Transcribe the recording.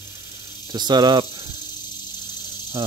To set up.